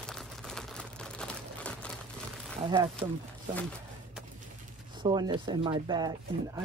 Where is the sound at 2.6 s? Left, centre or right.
Centre.